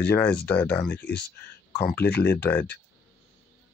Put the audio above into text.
Nigeria is dead and is completely dead.